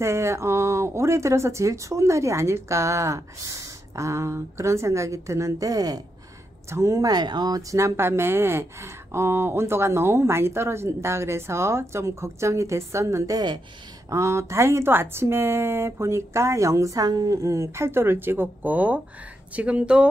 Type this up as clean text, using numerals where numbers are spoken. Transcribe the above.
네, 올해 들어서 제일 추운 날이 아닐까, 그런 생각이 드는데, 정말 지난밤에 온도가 너무 많이 떨어진다 그래서 좀 걱정이 됐었는데, 다행히도 아침에 보니까 영상 8도를 찍었고, 지금도.